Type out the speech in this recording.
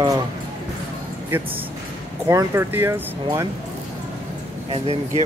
Gets corn tortillas, one, and then get